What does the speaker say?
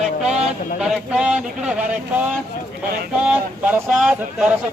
51, 12 51, इकडे 12 51, 12 51, 12 60, 12.